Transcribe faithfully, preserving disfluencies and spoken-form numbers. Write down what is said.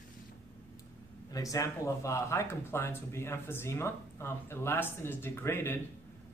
An example of uh, high compliance would be emphysema. Um, elastin is degraded.